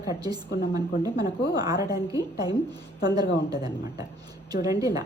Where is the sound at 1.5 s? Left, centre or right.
Centre.